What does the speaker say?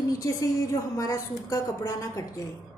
नीचे से ये जो हमारा सूट का कपड़ा ना कट जाए।